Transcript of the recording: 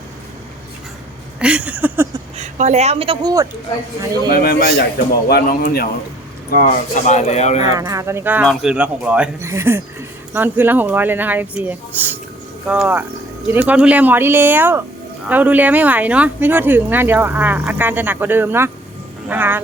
พอแล้วไม่ต้องพูด ไม่อยากจะบอกว่าน้องข้าวเหนียวก็สบายแล้วนะครับ นะคะ ตอนนี้ก็ นอนคืนละ600 นอนคืนละ600เลยนะคะ FC ก็อยู่ในความดูแลหมอดีแล้ว เราดูแลไม่ไหวเนาะไม่ทั่วถึงนะ เดี๋ยวอาการจะหนักกว่าเดิมเนาะนะคะ